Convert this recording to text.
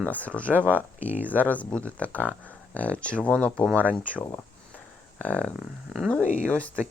У нас рожева, і зараз буде така червоно-помаранчова. Ну і ось.